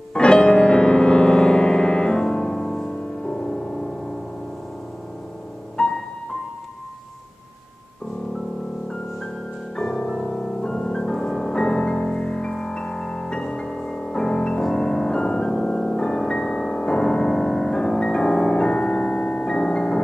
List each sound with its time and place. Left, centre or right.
0.1 s music: centre
5.8 s music: centre
9.8 s music: centre